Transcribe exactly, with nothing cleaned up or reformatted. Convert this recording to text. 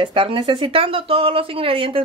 Estar necesitando todos los ingredientes.